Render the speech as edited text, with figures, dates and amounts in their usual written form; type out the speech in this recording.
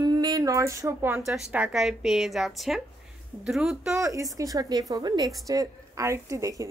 Only 950 টাকায় পেয়ে যাচ্ছেন। দ্রুত স্ক্রিনশট নিয়ে ফেলবেন। নেক্সটে আরেকটি দেখে।